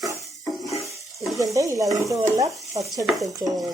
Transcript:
ఎందుకంటే ఇలా వేయడం వల్ల పచ్చడి కొంచెం.